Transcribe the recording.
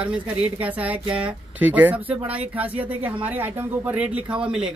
में इसका रेट कैसा है, क्या है। ठीक है। सबसे बड़ा एक खासियत है कि हमारे आइटम के ऊपर रेट लिखा हुआ मिलेगा।